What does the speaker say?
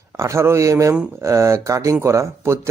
18 mm cutting করা।